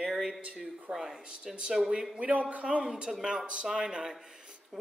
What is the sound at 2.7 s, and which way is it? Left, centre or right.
A man's voice, right.